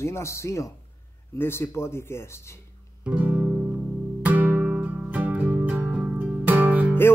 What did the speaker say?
Assim, ó, nesse podcast. Eu